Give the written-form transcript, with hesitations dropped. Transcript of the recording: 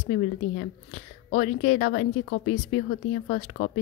में मिलती हैं। और इनके अलावा इनकी कॉपीज़ भी होती हैं, फर्स्ट कॉपी।